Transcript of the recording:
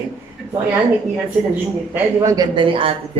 So, ayan, ngitian sila ng ngiti. Di ba? Ang ganda ni Ate.